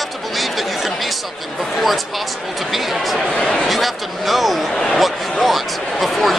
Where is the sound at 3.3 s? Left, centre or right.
Centre.